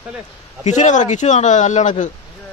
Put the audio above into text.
കിച്ചുനെ പറ, കിച്ചു നല്ല കണക്ക്.